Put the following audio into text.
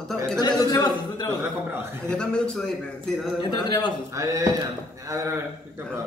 Que está Tres vasos, tres vasos. Lo has comprado. Que está Meduxo ahí, pero sí, no, Entra tres vasos. A ver, a ver, a ver, quiero probar.